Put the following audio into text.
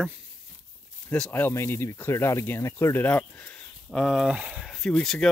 This aisle may need to be cleared out again. I cleared it out a few weeks ago.